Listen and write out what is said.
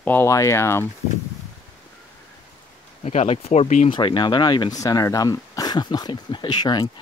While I got like 4 beams right now. They're not even centered. I'm not even measuring.